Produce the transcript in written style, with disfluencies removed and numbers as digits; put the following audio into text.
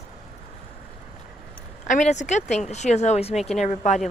I mean, it's a good thing that she was always making everybody